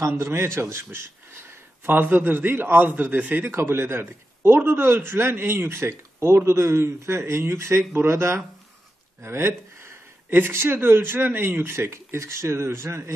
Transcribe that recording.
Kandırmaya çalışmış. Fazladır değil azdır deseydi kabul ederdik. Ordu'da ölçülen en yüksek. Ordu'da ölçülen en yüksek burada. Evet. Eskişehir'de ölçülen en yüksek. Eskişehir'de ölçülen